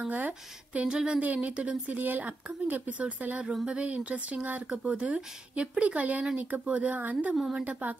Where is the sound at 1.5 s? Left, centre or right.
Right.